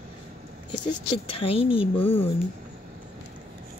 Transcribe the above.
This is a tiny moon.